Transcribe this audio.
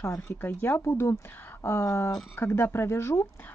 Шарфика. Я буду, когда провяжу,